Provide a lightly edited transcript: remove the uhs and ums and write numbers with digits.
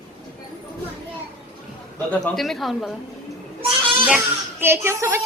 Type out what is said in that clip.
बघा खाऊन. तुम्ही खाऊन बघा. द्या. केचप सोबत.